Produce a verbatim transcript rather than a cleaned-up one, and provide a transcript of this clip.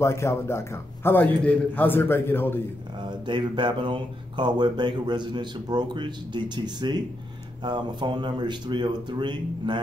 By Calvin dot com. How about you, David? How's everybody get a hold of you? Uh, David Babineau, Coldwell Banker Residential Brokerage, D T C. Uh, my phone number is three oh three, nine.